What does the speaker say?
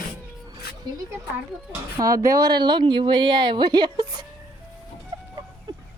খেলিতে পারবো তো? হ্যাঁ, দেওয়ারের লঙ্গি পরিয়া বইয়া আছে।